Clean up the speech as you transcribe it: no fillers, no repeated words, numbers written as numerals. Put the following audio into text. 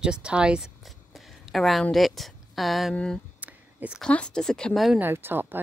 Just ties around it. It's classed as a kimono top.